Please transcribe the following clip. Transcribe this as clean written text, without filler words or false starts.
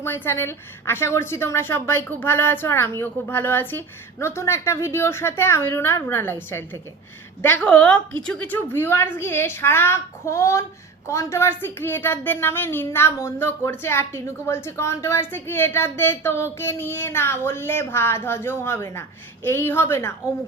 My channel. আশা করছি তোমরা সবাই খুব ভালো আছো আর আমিও খুব ভালো আছি। নতুন একটা ভিডিওর সাথে আমি রুনা, রুনা লাইফস্টাইল থেকে। দেখো, কিছু কিছু ভিউয়ার্স গিয়ে সারাক্ষণ কন্ট্রোভার্সি ক্রিয়েটারদের নামে নিন্দা মন্দ করছে আর টিনুকে বলছে কন্ট্রোভার্সি ক্রিয়েটারদের তোকে নিয়ে না বললে ভাত হজম হবে না, এই হবে না, অমুক।